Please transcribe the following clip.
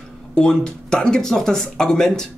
Und dann gibt's noch das Argument,